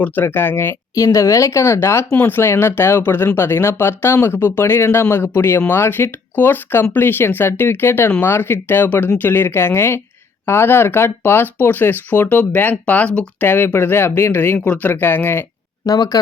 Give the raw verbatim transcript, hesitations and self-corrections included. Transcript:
கொடுத்துருக்காங்க. இந்த வேலைக்கான டாக்குமெண்ட்ஸ்லாம் என்ன தேவைப்படுதுன்னு பார்த்தீங்கன்னா, பத்தாம் வகுப்பு, பன்னிரெண்டாம் வகுப்புடைய mark sheet, course completion certificate and mark sheet தேவைப்படுதுன்னு சொல்லியிருக்காங்க. Aadhaar card, passport size photo, bank passbook தேவைப்படுது அப்படின்றதையும் கொடுத்துருக்காங்க. நமக்கு.